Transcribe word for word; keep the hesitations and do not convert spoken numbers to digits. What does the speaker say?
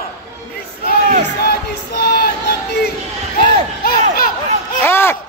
Knee slide, knee slide, knee slide, left knee. Go, up, up, up. Up!